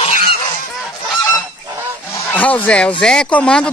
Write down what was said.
Ó o Zé comanda o